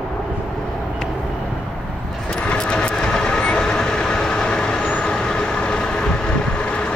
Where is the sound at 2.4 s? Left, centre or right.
Centre.